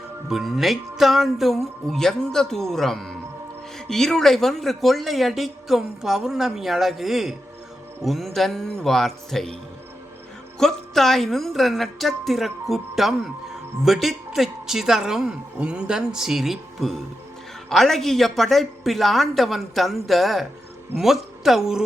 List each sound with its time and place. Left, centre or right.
0.3 s speech: centre
10.6 s a man's voice: centre